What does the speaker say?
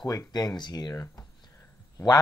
Quick things here. Why